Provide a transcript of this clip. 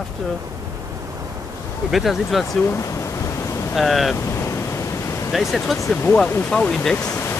Wettersituation. Da ist ja trotzdem hoher UV-Index.